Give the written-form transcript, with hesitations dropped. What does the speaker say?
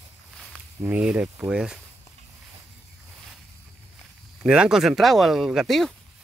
Mire pues. ¿Le dan concentrado al gatillo?